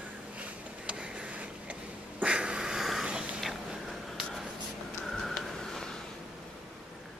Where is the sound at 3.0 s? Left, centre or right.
Right.